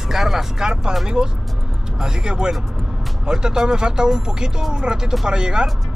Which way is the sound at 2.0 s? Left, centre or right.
Centre.